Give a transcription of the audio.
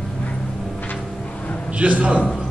Just hope.